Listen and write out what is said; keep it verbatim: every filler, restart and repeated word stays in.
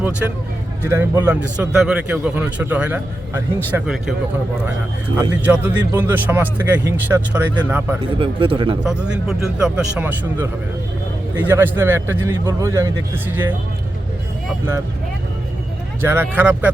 বলছেন, যেটা আমি বললাম যে শ্রদ্ধা করে কেউ কখনো ছোট হয় না, আর হিংসা করে কেউ কখনো বড় হয় না। আপনি যতদিন পর্যন্ত সমাজ থেকে হিংসা ছড়াইতে না পারবেন, ততদিন পর্যন্ত আপনার সমাজ সুন্দর হবে না। এই জায়গায় শুধু আমি একটা জিনিস বলবো যে আমি দেখতেছি যে আপনার যারা খারাপ কাজ।